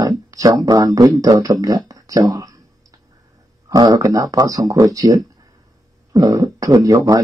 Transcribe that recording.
ចង់បានវិញទៅទម្លាក់ចោល ហើយគណៈបក្សសង្គ្រោះជាតិធ្វើនយោបាយ។